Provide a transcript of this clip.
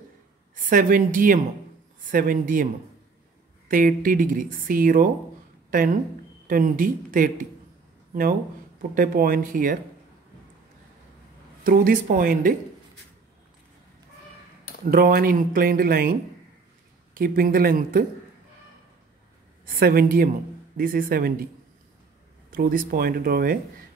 70 mm, 70 mm, 30 degree, 0, 10, 20, 30. Now put a point here. Through this point draw an inclined line keeping the length 70 mm. This is 70. Through this point draw a